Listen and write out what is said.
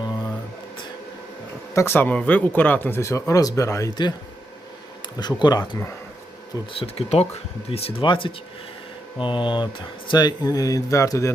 Так само ви акуратно це все розбираєте. Лише акуратно. Тут все-таки ток 220. От. Цей інвертор йде.